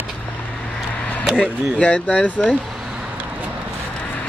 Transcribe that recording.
That's what it is. You got anything to say?